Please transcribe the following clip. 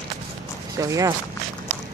So yeah.